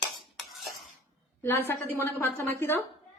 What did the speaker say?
লাল শাকটা দিয়ে মনাকে ভাতটা মাখিয়ে দাও।